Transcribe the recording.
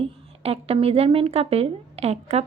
একটা মেজারমেন্ট কাপের 1 কাপ।